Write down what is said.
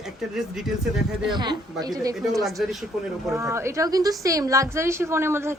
একটা ড্রেস ডিটেইলসে দেখাই দেয় আপু, বাকি এটা দেখুন just। এটাও লাক্সারি শিফনের উপরে থাকে। এটাও কিন্তু সেম লাক্সারি শিফনের মধ্যে।